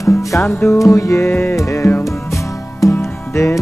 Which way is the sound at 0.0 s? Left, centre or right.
Left.